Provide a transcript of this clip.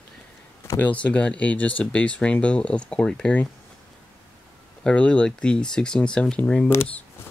We also got just a base rainbow of Corey Perry. I really like the 16-17 rainbows.